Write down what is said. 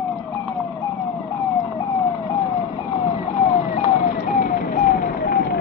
(no speech)